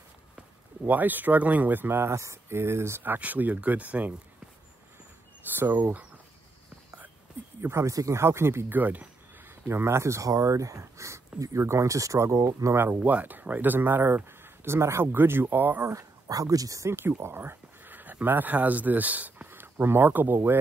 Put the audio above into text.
Why struggling with math is actually a good thing. So you're probably thinking, how can it be good? You know, math is hard. You're going to struggle no matter what, right? It doesn't matter how good you are or how good you think you are. Math has this remarkable way.